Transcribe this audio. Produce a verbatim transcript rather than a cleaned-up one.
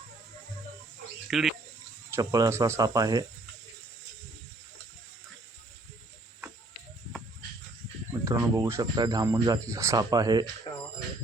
चपळ असा साप आहे. मित्रांनो, बघू शकता, धामण जातीचा साप आहे.